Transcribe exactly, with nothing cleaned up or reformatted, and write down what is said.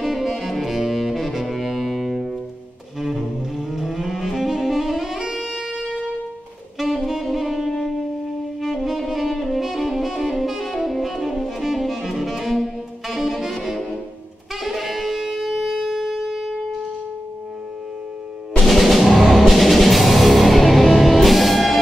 (no speech)